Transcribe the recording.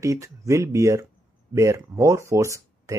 Teeth will bear more force than.